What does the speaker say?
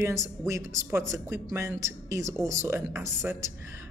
Experience with sports equipment is also an asset.